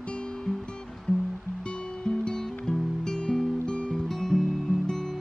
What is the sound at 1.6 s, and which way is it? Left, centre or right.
Music, centre.